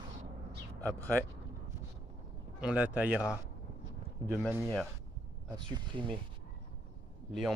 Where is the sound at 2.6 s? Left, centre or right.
Centre.